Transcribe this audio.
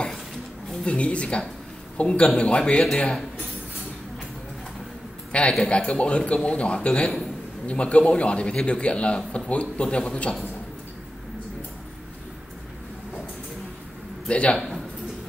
Không phải nghĩ gì cả, không cần phải gói BSDA. Cái này kể cả cỡ mẫu lớn cỡ mẫu nhỏ tương hết, nhưng mà cỡ mẫu nhỏ thì phải thêm điều kiện là phân phối tuân theo phân phối chuẩn. Dễ chưa?